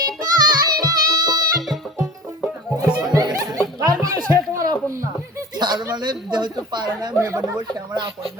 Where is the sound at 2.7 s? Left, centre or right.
Right.